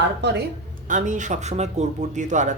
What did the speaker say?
তারপরে আমি সবসময় কর্পূর দিয়ে তো।